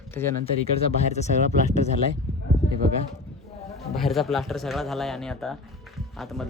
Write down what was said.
त्याच्यानंतर इकडचा बाहेरचा सगळा प्लास्टर झाला आहे. हे बघा, बाहेरचा प्लास्टर सगळा झाला आहे आणि आता आतमधला.